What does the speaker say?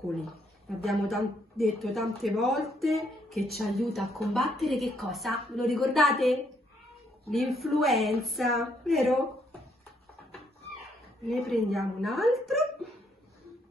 Abbiamo detto tante volte che ci aiuta a combattere che cosa? Ve lo ricordate? L'influenza, vero? Ne prendiamo un altro.